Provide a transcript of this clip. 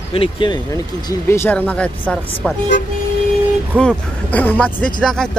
12 mi? 12-yil 5,5 dan qaytdi sariq Spark. Xo'p, Matiz nechidan qaytdi?